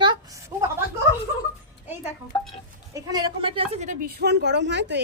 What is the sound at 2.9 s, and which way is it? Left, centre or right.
A woman's voice, centre.